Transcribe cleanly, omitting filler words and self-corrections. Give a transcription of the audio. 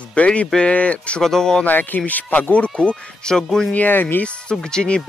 Byliby przykładowo na jakimś pagórku, czy ogólnie miejscu, gdzie nie